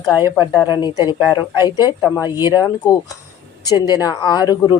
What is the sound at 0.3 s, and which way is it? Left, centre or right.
A woman's voice, centre.